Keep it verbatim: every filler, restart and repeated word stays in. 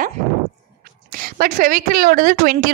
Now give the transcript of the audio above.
But ஃபெவிக்ரிலோடது twenty.